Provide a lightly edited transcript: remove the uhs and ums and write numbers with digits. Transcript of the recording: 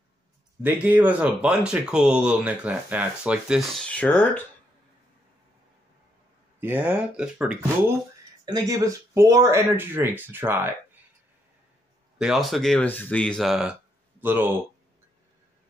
They gave us a bunch of cool little knickknacks, like this shirt. Yeah, that's pretty cool. And they gave us 4 energy drinks to try. They also gave us these little